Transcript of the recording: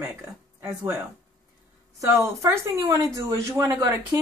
Mecca as well. So first thing you want to do is you want to go to